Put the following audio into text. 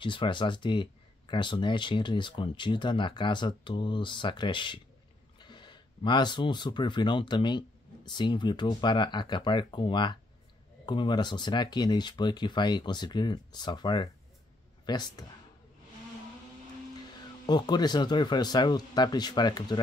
Disfarçada de garçonete entra escondida na casa dos Sacresh. Mas um super vilão também se infiltrou para acabar com a comemoração. Será que Ladybug vai conseguir salvar a festa? O colecionador vai usar o tablet para capturar.